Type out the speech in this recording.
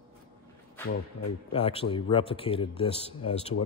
Well, I actually replicated this as to what